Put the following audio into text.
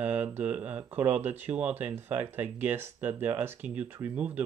the color that you want. In fact, I guess that they're asking you to remove the